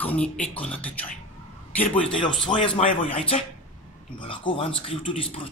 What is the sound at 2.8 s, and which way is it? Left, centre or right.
A man's voice, centre.